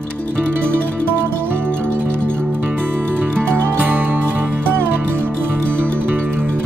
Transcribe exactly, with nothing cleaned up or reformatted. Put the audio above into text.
(no speech)